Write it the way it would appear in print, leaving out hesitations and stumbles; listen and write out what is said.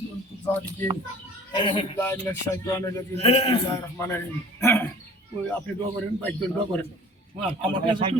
সাদিকিন। আউযু বিল্লাহি মিনাশ শাইতানির রাজিম। বিসমিল্লাহির রহমানির রহিম। ওই আপনি দোয়া করেন বা একজন দোয়া করেন আমার কাছে।